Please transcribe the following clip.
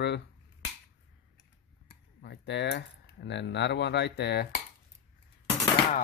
Right there, and then another one right there. Now